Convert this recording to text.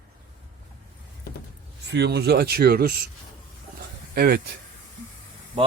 Suyumuzu açıyoruz. Evet.